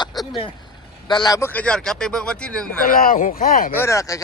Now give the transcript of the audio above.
นี่แม่ นั่นล่ะ มึงก็ย้อนกลับไปเบิ่งวันที่ 1 มกรา 65 เออ นั่นล่ะ ก็